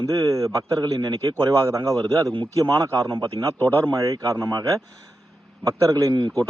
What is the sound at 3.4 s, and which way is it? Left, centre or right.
Speech, right.